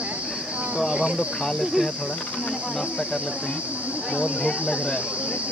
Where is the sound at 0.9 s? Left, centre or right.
Right.